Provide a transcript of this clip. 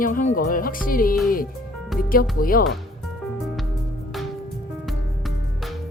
한 걸 확실히 느꼈고요.